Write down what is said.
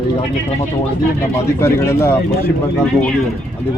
ಈಗಾಗಲೇ ಕ್ರಮ ತಗೊಂಡಿದ್ದೀವಿ. ನಮ್ಮ ಅಧಿಕಾರಿಗಳೆಲ್ಲ ಪಶ್ಚಿಮ ಬಂಗಾಳಕ್ಕೆ ಹೋಗಿದ್ದಾರೆ. ಅಲ್ಲಿಗೆ.